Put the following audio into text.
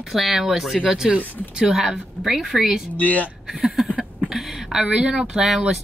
Plan was to go to have brain freeze. Yeah. Our original plan was